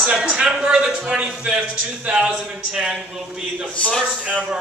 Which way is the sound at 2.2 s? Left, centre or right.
Centre.